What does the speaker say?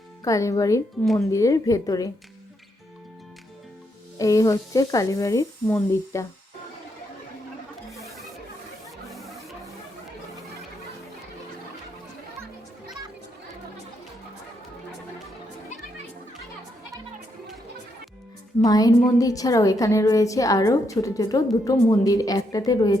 কালীবাড়ির মন্দিরের ভেতরে। এই হচ্ছে কালীবাড়ির মন্দিরটা। মায়ের মন্দির ছাড়াও এখানে রয়েছে আরও ছোট ছোট দুটো মন্দির। একটাতে রয়েছে।